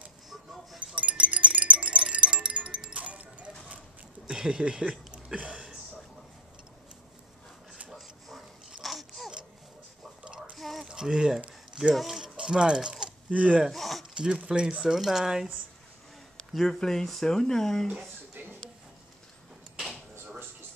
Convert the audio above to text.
But no vasoconstriction. The heart problem couldn't have caused the head bump. Bleed happened suddenly. Less blood to the brain, less dystonia, less blood to the heart, it's still dying. Yeah, go. Smile. Yeah, you're playing so nice. You're playing so nice. Can't sedate him. And there's a risk his